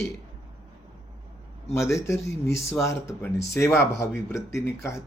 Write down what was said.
मध्ये तरी निस्वार्थपणे सेवाभावी वृत्तीने का.